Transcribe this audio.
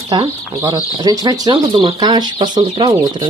Tá? Agora, a gente vai tirando de uma caixa e passando pra outra.